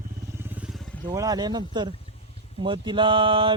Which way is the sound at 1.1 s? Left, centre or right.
Centre.